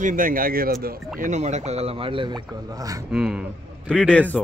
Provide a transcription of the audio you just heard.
ಇಲ್ಲಿಂದ ಹಿಂಗಾಗಿರೋದು, ಏನು ಮಾಡೋಕ್ಕಾಗಲ್ಲ, ಮಾಡಲೇಬೇಕು ಅಲ್ವಾ. 3 ಡೇಸು.